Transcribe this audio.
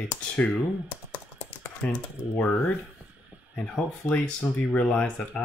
To print word, and hopefully some of you realize that